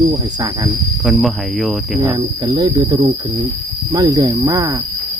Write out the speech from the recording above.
อยู่ให้สร้างกัน เพิ่นบ่ให้อยู่ติครับ แม่นกันเลยเดินตะรุงขึ้นมาเรื่อยๆมา